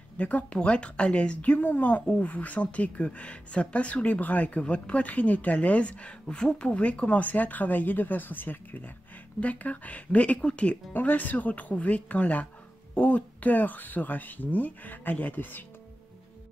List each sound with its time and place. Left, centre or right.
0.2 s speech: left
10.9 s speech: left